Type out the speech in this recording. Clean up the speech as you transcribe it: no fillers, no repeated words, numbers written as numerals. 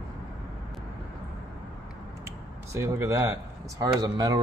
See, look at that. As hard as a metal.